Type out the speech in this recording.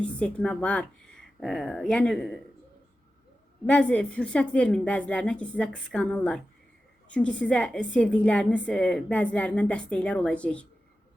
Hiss etmə var. Yəni bəzi fürsət verməyin bəzilərinə ki, sizə qısqanırlar. Çünki sizə sevdikləriniz bəzilərindən dəstəklər olacaq.